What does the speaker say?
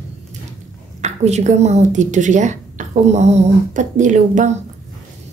Aku juga mau tidur ya. Aku mau ngumpet di lubang.